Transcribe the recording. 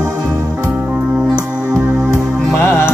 Mà.